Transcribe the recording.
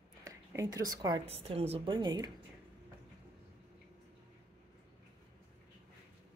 Entre os quartos temos o banheiro.